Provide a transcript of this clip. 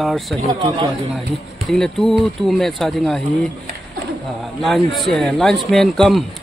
Sa hi tu tua dinga hi. Ting le tu match a dinga hi, linesman cum.